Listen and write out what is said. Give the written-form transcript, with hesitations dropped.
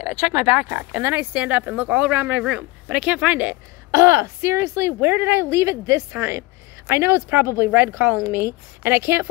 I check my backpack, and then I stand up and look all around my room, but I can't find it. Ugh, seriously, where did I leave it this time? I know it's probably Red calling me, and I can't.